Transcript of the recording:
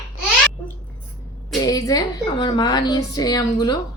তো এই যে আমার মা নিয়ে এসছে এই আমগুলো।